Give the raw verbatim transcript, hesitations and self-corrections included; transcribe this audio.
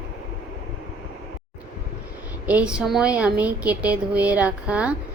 এই সময় আমি কেটে ধুয়ে রাখা।